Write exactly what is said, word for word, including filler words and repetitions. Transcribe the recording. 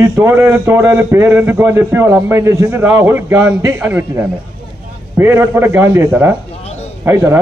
ఈ తోడేలు తోడేలు పేరు ఎందుకు అని చెప్పి వాళ్ళ అమ్మ ఏం చేసింది, రాహుల్ గాంధీ అని పెట్టింది. ఆమె పేరు పెట్టుకుంటే గాంధీ అవుతారా? అవుతారా?